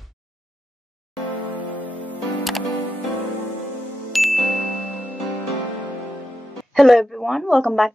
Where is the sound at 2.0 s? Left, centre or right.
Left.